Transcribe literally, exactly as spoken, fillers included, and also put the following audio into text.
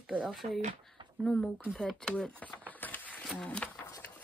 But I'll show you normal compared to it. Um,